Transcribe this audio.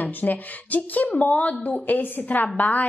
Né? De que modo esse trabalho